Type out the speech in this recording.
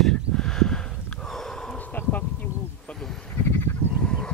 Просто так не буду потом.